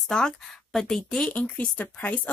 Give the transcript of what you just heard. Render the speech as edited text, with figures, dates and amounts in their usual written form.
Stock, but they did increase the price a